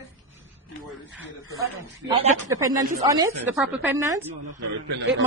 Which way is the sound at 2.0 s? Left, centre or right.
Centre.